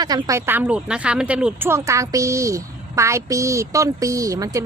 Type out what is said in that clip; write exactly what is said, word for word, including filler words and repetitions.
กันไปตามหลุดนะคะ มันจะหลุดช่วงกลางปี ปลายปี ต้นปี มันจะ